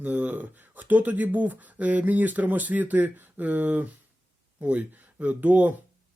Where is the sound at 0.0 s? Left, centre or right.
Right.